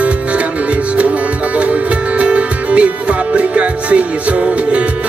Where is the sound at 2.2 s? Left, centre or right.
Right.